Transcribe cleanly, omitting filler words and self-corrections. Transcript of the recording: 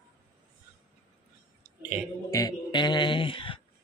Eh, eh, eh.